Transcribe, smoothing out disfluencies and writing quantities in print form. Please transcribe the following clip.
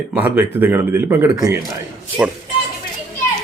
മഹത് വ്യക്തിത്വങ്ങളും ഇതിൽ പങ്കെടുക്കുകയുണ്ടായി.